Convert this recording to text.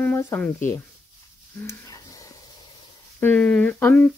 성모성지.